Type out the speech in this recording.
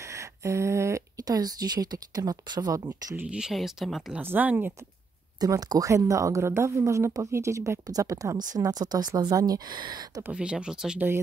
I to jest dzisiaj taki temat przewodni, czyli dzisiaj jest temat lasagne, temat kuchenno-ogrodowy, można powiedzieć, bo jak zapytałam syna, co to jest lasagne, to powiedział, że coś do